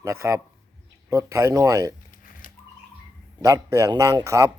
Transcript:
นะครับ รถไถน้อย ดัดแปลงนั่งขับ